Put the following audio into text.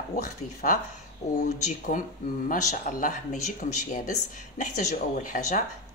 وخفيفة وتجيكم ما شاء الله ما يجيكمش يابس. نحتاج أول حاجة.